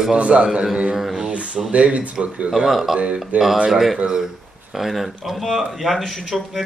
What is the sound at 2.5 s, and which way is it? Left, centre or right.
Speech, centre.